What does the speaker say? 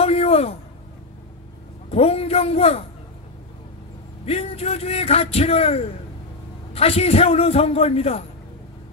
정의와 공정과 민주주의 가치를 다시 세우는 선거입니다.